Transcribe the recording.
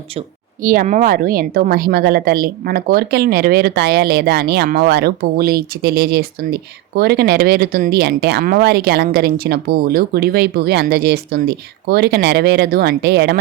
ఈ అమ్మవారు ఎంతో మహిమగల తల్లి. మన కోరికలు నెరవేరుతాయా లేదా అని అమ్మవారు పువ్వులు ఇచ్చి తెలియజేస్తుంది. కోరిక నెరవేరుతుంది అంటే అమ్మవారికి అలంకరించిన పువ్వులు కుడివైపువి అందజేస్తుంది. కోరిక నెరవేరదు అంటే ఎడమ.